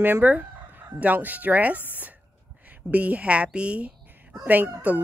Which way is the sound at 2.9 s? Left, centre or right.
Right.